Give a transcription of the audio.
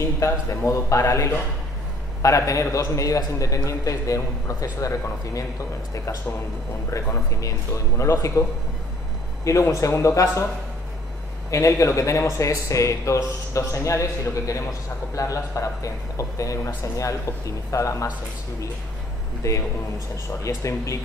Distintas de modo paralelo para tener dos medidas independientes de un proceso de reconocimiento, en este caso un reconocimiento inmunológico, y luego un segundo caso en el que lo que tenemos es dos señales y lo que queremos es acoplarlas para obtener una señal optimizada más sensible de un sensor. Y esto implica